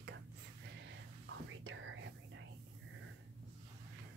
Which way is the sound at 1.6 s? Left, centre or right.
Right.